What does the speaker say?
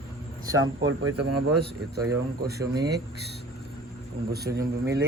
Sample po ito mga boss. Ito yung Cosmix. Kung gusto niyo bumili.